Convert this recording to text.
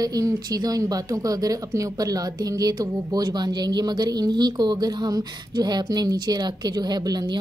इन चीज़ों, इन बातों को अगर अपने ऊपर लाद देंगे तो वो बोझ बन जाएंगी, मगर इन्हीं को अगर हम जो है अपने नीचे रख के जो है बुलंदियों।